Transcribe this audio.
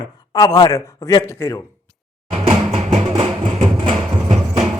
આભાર વ્યક્ત કર્યો.